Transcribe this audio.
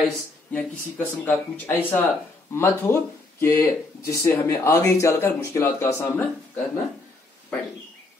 या किसी किस्म का कुछ ऐसा मत हो कि जिससे हमें आगे चलकर मुश्किलात का सामना करना पड़े।